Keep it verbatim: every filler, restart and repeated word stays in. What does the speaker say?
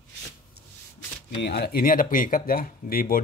Ini, ini ada pengikat ya di bodi.